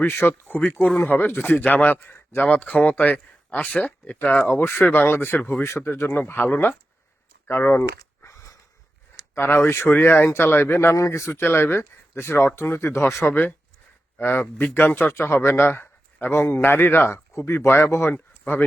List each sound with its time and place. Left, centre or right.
0.0 s a man's voice: left
4.4 s a man's voice: left
5.4 s speech: left
5.6 s a man's voice: left
7.4 s a sound: left
9.3 s a man's voice: left
11.3 s a man's voice: left
13.2 s a man's voice: left